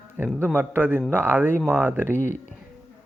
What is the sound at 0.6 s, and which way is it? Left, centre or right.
Speech, right.